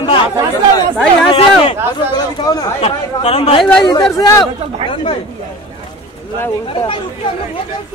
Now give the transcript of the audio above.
भाई यहाँ से आओ। भाई भाई इधर से आओ।